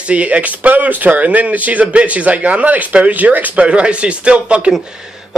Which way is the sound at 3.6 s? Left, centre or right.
Right.